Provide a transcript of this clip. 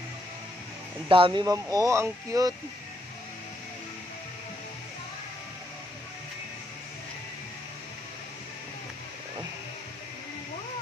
Ang dami, ma'am. Oh, ang cute.